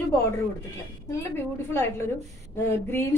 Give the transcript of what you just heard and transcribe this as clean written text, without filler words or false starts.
Border കൊടുത്തിട്ടുള്ളത്. നല്ല beautiful ആയിട്ടുള്ളൊരു ഗ്രീൻ.